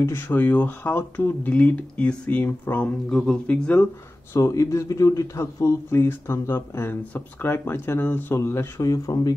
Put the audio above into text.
To show you how to delete eSIM from Google Pixel. So if this video did helpful, please thumbs up and subscribe my channel. So let's show you from.